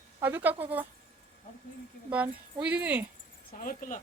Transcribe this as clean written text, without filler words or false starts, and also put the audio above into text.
ಅದಕ್ಕೆ ಹಾಕೋಗವ ಬಾ, ಉಯ್ದಿದ್ದೀನಿ. ಸಾಲಕ್ಕಿಲ್ಲ.